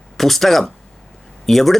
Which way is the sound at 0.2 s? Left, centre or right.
Centre.